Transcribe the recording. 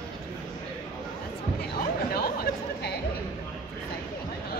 That's okay. Oh, no, it's okay. It's exciting.